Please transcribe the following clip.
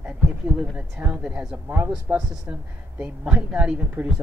And if you live in a town that has a marvelous bus system, they might not even produce a